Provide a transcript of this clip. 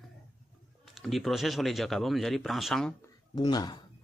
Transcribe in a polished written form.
Diproses oleh Jakaba menjadi perangsang bunga.